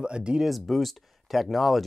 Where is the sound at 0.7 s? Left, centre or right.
Centre.